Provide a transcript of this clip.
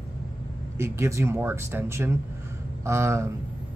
It gives you more extension.